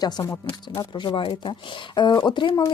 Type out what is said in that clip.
Самотності, да, проживаєте. Отримали.